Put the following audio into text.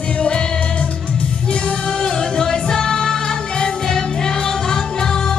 Dịu em như thời gian êm đềm theo tháng năm.